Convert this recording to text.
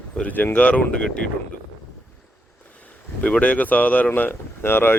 ഒരു ജങ്കാറ് കൊണ്ട് കെട്ടിയിട്ടുണ്ട്. ഇവിടെയൊക്കെ സാധാരണ ഞായറാഴ്ച.